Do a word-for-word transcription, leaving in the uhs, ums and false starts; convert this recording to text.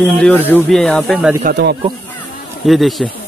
Scenery और view भी है यहाँ पे, मैं दिखाता हूँ आपको। ये देखिए।